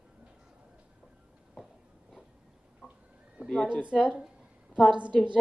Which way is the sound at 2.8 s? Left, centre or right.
Centre.